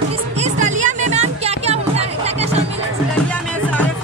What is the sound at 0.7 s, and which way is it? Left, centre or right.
Music, right.